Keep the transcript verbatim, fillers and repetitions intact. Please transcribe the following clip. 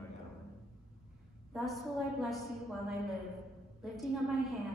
Thus will I bless you while I live, lifting up my hand.